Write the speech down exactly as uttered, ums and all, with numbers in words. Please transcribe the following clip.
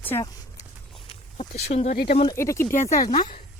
আচ্ছা, কত সুন্দর। এটা মনে, এটা কি ডেজার্ট না?